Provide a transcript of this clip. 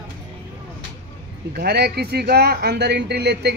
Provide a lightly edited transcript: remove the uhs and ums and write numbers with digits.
घर है किसी का, अंदर एंट्री लेते।